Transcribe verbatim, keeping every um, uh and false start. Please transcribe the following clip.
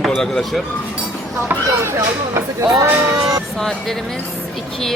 Bu arada arkadaşlar. Tatlı da ortaya aldım ama nasıl Oo, saatlerimiz ikiyi.